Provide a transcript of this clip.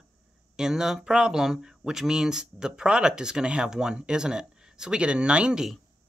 in the problem, which means the product is going to have 1, isn't it? So we get a 90.